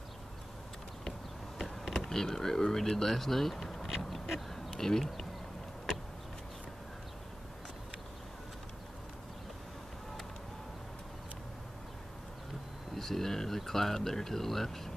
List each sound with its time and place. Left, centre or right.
1.6 s a sound: centre
2.0 s speech: centre
12.9 s speech: centre